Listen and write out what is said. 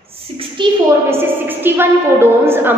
64 में से 61 कोडोन्स।